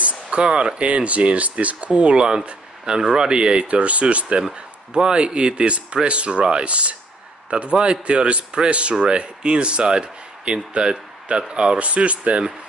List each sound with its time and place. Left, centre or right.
0.0 s speech: right